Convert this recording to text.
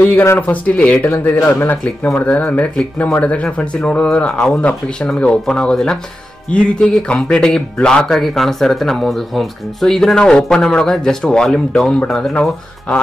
ಈಗ ನಾನು ಫಸ್ಟ್ ಇಲ್ಲಿ ಏರ್ಟೆಲ್ ಅಂತ ಇದೆಯಲ್ಲ, ಅದ್ರ ಮೇಲೆ ನಾನು ಕ್ಲಿಕ್ ಮಾಡ್ತಾ ಇದ್ದೇನೆ. ಅದ್ರ ಮೇಲೆ ಕ್ಲಿಕ್ ಮಾಡಿದ ತಕ್ಷಣ ಫ್ರೆಂಡ್ಸ್ ಇಲ್ಲಿ ನೋಡೋದಾದ್ರೆ ಆ ಒಂದು ಅಪ್ಲಿಕೇಶನ್ ನಮಗೆ ಓಪನ್ ಆಗೋದಿಲ್ಲ. ಈ ರೀತಿಯಾಗಿ ಕಂಪ್ಲೀಟ್ ಆಗಿ ಬ್ಲಾಕ್ ಆಗಿ ಕಾಣಿಸ್ತಾ ಇರುತ್ತೆ ನಮ್ಮ ಒಂದು home screen. So ಇದನ್ನ ನಾವು ಓಪನ್ ಮಾಡೋಕೆ just volume down button ಅಂದ್ರೆ ನಾವು